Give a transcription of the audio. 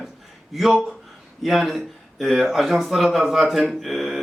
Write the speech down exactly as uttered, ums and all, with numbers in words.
Yok. Yani e, ajanslara da zaten e,